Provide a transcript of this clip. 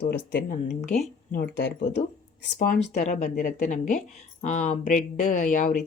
ತೋರಿಸ್ತೇನೆ ನಾನು ನಿಮಗೆ. ನೋಡ್ತಾ ಇರ್ಬೋದು, ಸ್ಪಾಂಜ್ ಥರ ಬಂದಿರುತ್ತೆ ನಮಗೆ. ಬ್ರೆಡ್ ಯಾವ ರೀತಿ.